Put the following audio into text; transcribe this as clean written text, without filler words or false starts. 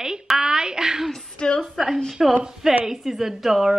I am still sat, your face is adorable.